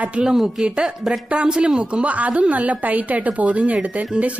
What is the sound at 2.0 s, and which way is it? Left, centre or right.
Speech, right.